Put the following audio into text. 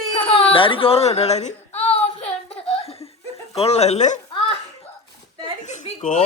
ഡാഡിക്ക് ഓർമ്മയുണ്ടോ? ഡാഡി കൊള്ളല്ലേ?